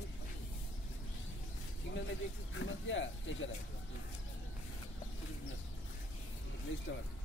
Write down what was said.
ডিমের মধ্যে একটু মাছ দিয়া চেঁচা রাখে।